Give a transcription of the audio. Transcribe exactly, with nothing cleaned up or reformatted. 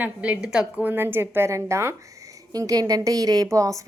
నాకు బ్లడ్ తక్కువ ఉందని చెప్పారంట. ఇంకేంటంటే ఈ రేపు హాస్పిటల్.